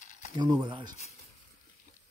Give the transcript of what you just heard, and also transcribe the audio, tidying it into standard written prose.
You'll know what that is.